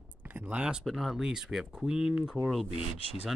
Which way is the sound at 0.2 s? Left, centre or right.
Right.